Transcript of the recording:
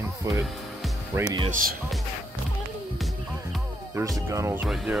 Foot radius. There's the gunnels right there.